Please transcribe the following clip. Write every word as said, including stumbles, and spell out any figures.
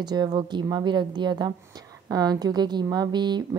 जो है वो कीमा भी रख दिया था, क्योंकि कीमा भी।